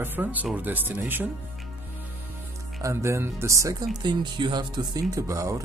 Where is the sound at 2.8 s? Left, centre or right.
Right.